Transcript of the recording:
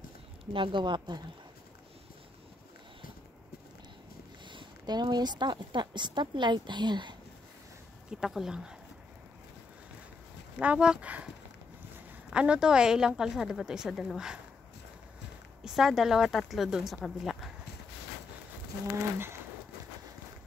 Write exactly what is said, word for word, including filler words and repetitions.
Nagawa pa lang. Tingnan mo yung stop, stoplight. Ayan. Kita ko lang. Lawak. Ano to eh? Ilang kalsada ba to? Isa, dalawa. Isa, dalawa, tatlo doon sa kabila. Ayan.